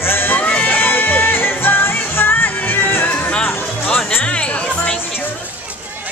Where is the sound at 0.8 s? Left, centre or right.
Left.